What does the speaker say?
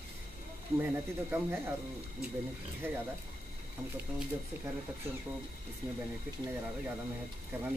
मेहनती तो कम है और बेनिफिट है ज़्यादा। हमको तो जब से कर रहे तब से हमको इसमें बेनिफिट नज़र आ रहा है, ज़्यादा मेहनत करना नहीं।